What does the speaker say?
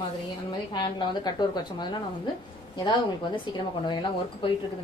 மாதிரி அந்த மாதிரி ஹேண்டில் வந்து கட் ஒர்க் வச்ச மாதிரிலாம் நான் வந்து ஏதாவது உங்களுக்கு வந்து சீக்கிரமாக கொண்டு வரேன். எல்லாம் ஒர்க் போயிட்டு இருக்குது.